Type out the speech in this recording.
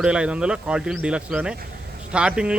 3500 క్వాలిటీలు డీలక్స్లోనే స్టార్టింగ్లో.